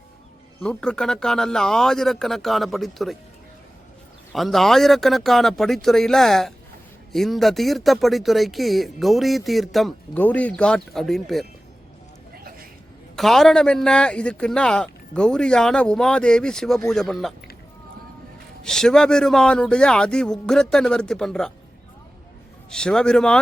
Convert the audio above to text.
நூற்றுக்கணக்கான அல்ல, ஆயிரக்கணக்கான படித்துறை. அந்த ஆயிரக்கணக்கான படித்துறையில் இந்த தீர்த்த படித்துறைக்கு கௌரி தீர்த்தம், கௌரி காட் அப்படின்னு பேர். காரணம் என்ன இதுக்குன்னா, கௌரியான உமாதேவி சிவ பூஜை பண்ணா, சிவபெருமானுடைய அதி உக்ரத்தை நிவர்த்தி பண்றா. சிவபெருமான்.